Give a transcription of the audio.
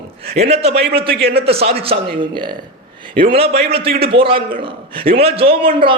என்னத்தை பைபிளை தூக்கி என்னத்தை சாதிச்சாங்க இவங்க? இவங்களாம் பைபிளை தூக்கிட்டு போறாங்களா? இவங்களாம் ஜெபம் பண்றாங்க.